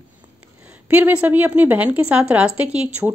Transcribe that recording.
फिर वे सभी अपनी बहन के साथ रास्ते की एक छोटी